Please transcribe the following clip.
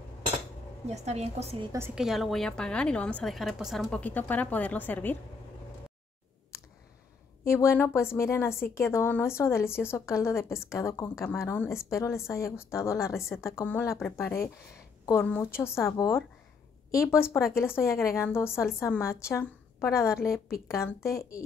Ya está bien cocidito, así que ya lo voy a apagar y lo vamos a dejar reposar un poquito para poderlo servir. Y bueno, pues miren, así quedó nuestro delicioso caldo de pescado con camarón. Espero les haya gustado la receta, como la preparé con mucho sabor. Y pues por aquí le estoy agregando salsa macha para darle picante.